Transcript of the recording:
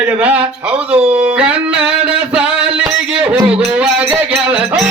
ಹೌದು. ಕನ್ನಡ ಸಾಲಿಗೆ ಹೋಗುವಾಗ ಗೆಳತಿ.